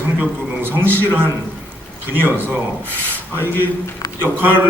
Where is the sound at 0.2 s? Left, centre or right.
Right.